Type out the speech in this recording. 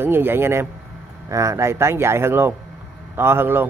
Như vậy nha anh em. Đây tán dài hơn luôn, to hơn luôn.